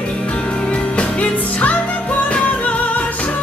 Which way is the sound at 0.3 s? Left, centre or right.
Left.